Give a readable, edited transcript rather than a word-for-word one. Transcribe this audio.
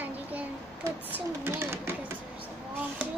You can put so many because there's a long tube.